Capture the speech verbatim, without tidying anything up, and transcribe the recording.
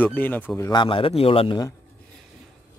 Được đi là phải làm lại rất nhiều lần nữa.